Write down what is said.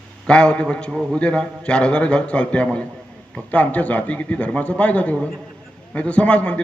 काय होते बच्चू भाऊ, होऊ दे ना, 4000 झालं चालते आम्हाला. फक्त आमच्या जाती किती धर्माचं पाहिजे तेवढं, नाही तर समाज मंदिर.